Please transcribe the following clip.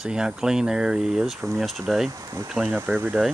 See how clean the area is from yesterday. We clean up every day.